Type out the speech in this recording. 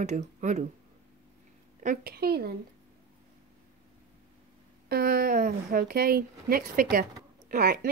I do. Okay then. Okay, next figure. Alright,